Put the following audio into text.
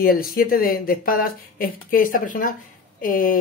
el 7 de espadas es que esta persona